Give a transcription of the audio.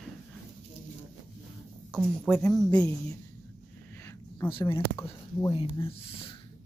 Como pueden ver, no se miran cosas buenas.